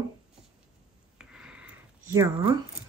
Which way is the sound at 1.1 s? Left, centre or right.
Centre.